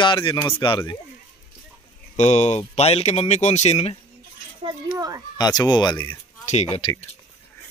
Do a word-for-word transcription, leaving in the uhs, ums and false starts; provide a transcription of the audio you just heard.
नमस्कार जी, नमस्कार जी। तो पायल के मम्मी कौन सी इनमें? अच्छा वो वाली है, ठीक है ठीक है।